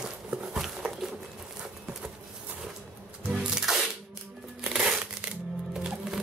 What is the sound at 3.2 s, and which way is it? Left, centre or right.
Music, centre.